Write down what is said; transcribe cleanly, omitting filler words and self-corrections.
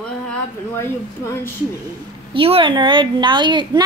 What happened? Why you punch me? You were a nerd. Now you're.